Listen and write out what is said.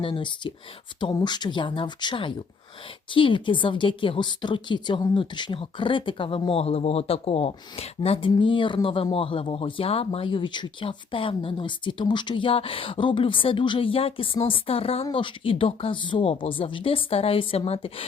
В тому, що я навчаю. Тільки завдяки гостроті цього внутрішнього критика вимогливого, такого надмірно вимогливого, я маю відчуття впевненості, тому що я роблю все дуже якісно, старанно і доказово. Завжди стараюся мати.